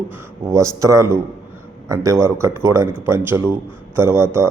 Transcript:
వస్త్రాలు అంటే వారు కట్టుకోవడానికి పంచలు, తర్వాత.